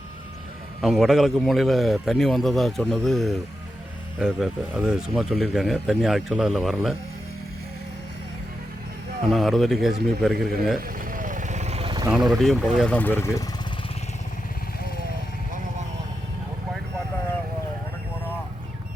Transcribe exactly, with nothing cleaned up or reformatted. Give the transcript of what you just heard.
அவங்க வடகிழக்கு மூலையில் தண்ணி வந்ததாக சொன்னது அது- அது- அது சும்மா சொல்லியிருக்காங்க. தண்ணி ஆக்சுவலாக அதில் வரல. ஆனால் அறுபது அடி கேசிமே பெருக்கியிருக்காங்க. நானூறு அடியும் புகையாக தான் போயிருக்கு. ஒரு பாயிண்ட் பார்த்தா உனக்கு வரும்.